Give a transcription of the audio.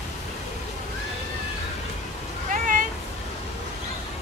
Terence!